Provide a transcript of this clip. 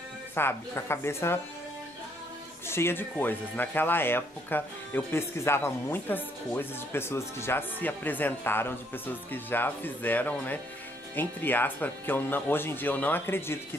sabe, com a cabeça cheia de coisas. Naquela época eu pesquisava muitas coisas de pessoas que já se apresentaram, de pessoas que já fizeram, né? Entre aspas, porque hoje em dia eu não acredito que